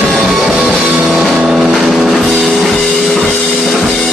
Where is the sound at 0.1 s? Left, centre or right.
Centre.